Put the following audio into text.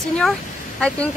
Senior. I think.